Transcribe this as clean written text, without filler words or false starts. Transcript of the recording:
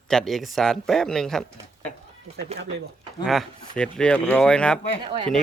จัดเอกสารแป๊บหนึ่งครับ ใส่พี่อัพเลยบอก อ่ะเสร็จเรียบร้อยนะครับ ทีนี้